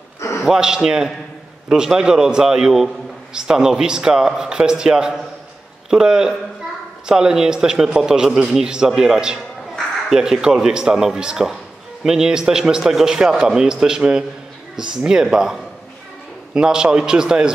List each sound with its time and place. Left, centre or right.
0.5 s a man's voice: centre